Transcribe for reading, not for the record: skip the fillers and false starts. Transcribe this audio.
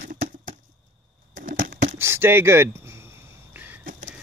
Stay good.